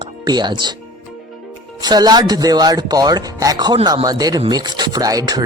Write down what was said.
পেঁয়াজ। স্যালাড দেওয়ার পর এখন আমাদের মিক্সড ফ্রাইড।